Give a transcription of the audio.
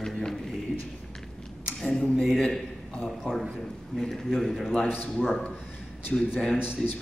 Very young age, and who made it made it really their life's work to advance these